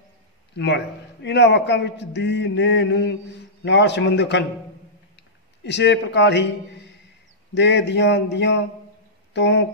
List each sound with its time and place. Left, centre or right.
0.6 s a man's voice: left
5.6 s a man's voice: left
7.5 s a man's voice: left